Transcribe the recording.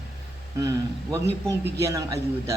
Huwag niyo pong bigyan ng ayuda.